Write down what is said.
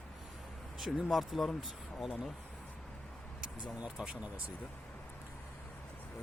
Şimdi martıların alanı. Bir zamanlar Taşhan Adası'ydı.